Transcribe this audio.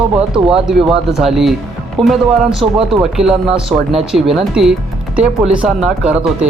सोबत वादविवाद झाली. उमेदवारांसोबत वकिलांना सोडण्याची विनंती ते पोलिसांना करत होते.